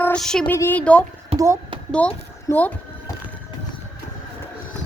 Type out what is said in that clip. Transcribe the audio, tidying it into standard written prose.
Şibidi dop dop dop dop.